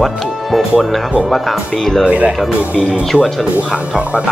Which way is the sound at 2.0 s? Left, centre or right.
Right.